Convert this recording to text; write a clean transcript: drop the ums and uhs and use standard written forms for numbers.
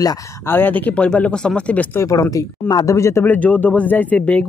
ଆଉ ଏହା ଦେଖି ପରିବାର ଲୋକ ସମସ୍ତେ ବ୍ୟସ୍ତ ହୋଇ ପଡ଼ନ୍ତି। ମାଧବୀ ଯେତେବେଳେ ଜୋର ଜବରଦସ୍ତ ଯାଇ ସେ ବେଗ୍।